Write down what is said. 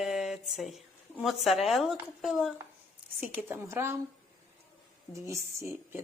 Цей моцарелла купила, скільки там грам? 250.